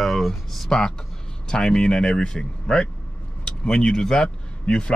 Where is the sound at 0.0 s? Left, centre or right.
Centre.